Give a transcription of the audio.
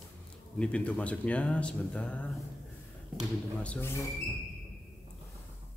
Ini pintu masuknya, sebentar. Ini pintu masuk.